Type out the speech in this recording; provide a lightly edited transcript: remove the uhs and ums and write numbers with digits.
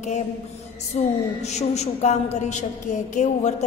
કેમ, શું શું શું કામ કરી શકીએ, કેવું વર્તન.